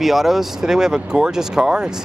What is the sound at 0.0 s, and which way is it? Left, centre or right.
Speech, centre.